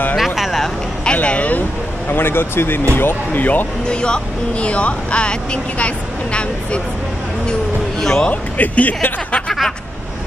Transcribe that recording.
Not hello. Hello. I want to go to the New York, New York. New York, New York. I think you guys pronounce it New York. York? Yeah.